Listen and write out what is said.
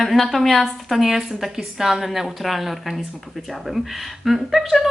Natomiast to nie jest ten taki stan neutralny organizmu, powiedziałabym. Także no.